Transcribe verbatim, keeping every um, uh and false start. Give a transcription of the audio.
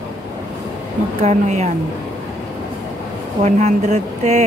Magkano yan? one hundred ten.